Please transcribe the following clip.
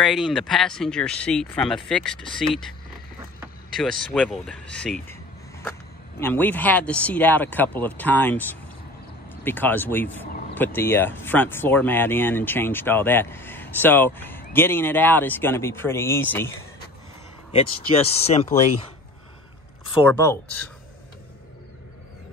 Upgrading the passenger seat from a fixed seat to a swiveled seat. And we've had the seat out a couple of times because we've put the front floor mat in and changed all that. So getting it out is going to be pretty easy. It's just simply 4 bolts.